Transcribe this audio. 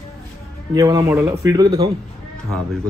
ये वाला मॉडल है, फीडबैक दिखाऊं? हाँ बिल्कुल।